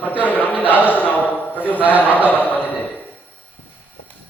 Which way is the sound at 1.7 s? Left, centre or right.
Right.